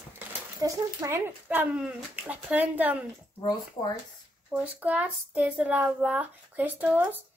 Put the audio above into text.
This is mine. I put in the rose quartz. Rose quartz. There's a lot of rock crystals.